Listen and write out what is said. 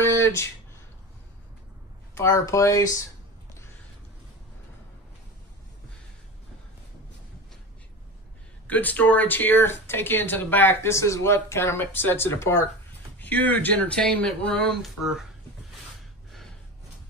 Fridge, fireplace. Good storage here. Take you into the back. This is what kind of sets it apart. Huge entertainment room for